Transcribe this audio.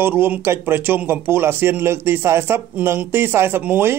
រួមកិច្ចប្រជុំកំពូលអាស៊ានលើកទី40និងទី41។